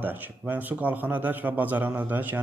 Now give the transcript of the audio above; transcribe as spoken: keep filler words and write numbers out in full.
dək və su qalxana dək və bacarana dək, yəni.